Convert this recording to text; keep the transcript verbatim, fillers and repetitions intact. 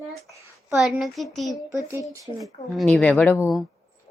పర్ణకి తీర్పు తీర్చుటకు. నీవెవడవు?